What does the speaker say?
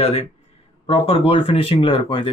Proper gold ஃபினிஷிங்கில் இருக்கும் இது.